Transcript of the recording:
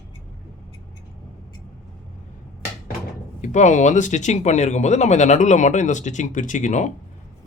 இப்போ அவங்க வந்து ஸ்டிச்சிங் பண்ணியிருக்கும் போது நம்ம இந்த நடுவில் மட்டும் இந்த ஸ்டிச்சிங் பிரிச்சுக்கணும்.